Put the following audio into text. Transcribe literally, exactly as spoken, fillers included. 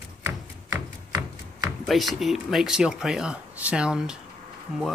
Basically, it makes the operator sound and work.